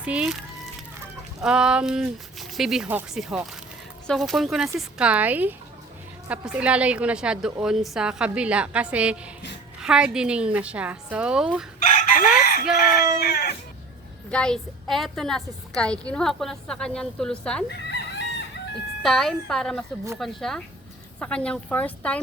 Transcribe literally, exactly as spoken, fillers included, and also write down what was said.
Si um, Baby Hawk, si Hawk. So, kukunin ko na si Sky. Tapos, ilalagay ko na siya doon sa kabila kasi hardening na siya. So, let's go! Guys, eto na si Sky. Kinuha ko na sa kanyang tulusan. It's time para masubukan siya sa kanyang first time.